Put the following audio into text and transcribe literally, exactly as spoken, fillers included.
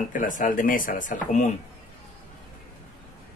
La sal de mesa, la sal común.